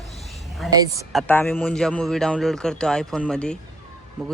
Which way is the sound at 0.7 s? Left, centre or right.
Centre.